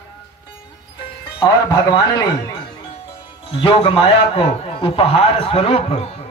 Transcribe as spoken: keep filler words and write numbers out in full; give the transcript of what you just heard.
और भगवान ने योग माया को उपहार स्वरूप।